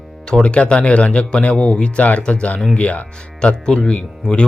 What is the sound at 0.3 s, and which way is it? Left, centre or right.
Speech, centre.